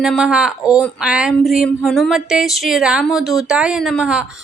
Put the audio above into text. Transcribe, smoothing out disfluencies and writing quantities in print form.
नमः. ओम ऐं ह्रीं हनुमते श्री रामदूताय नमः.